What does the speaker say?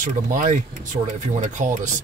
To my sort of, if you want to call it a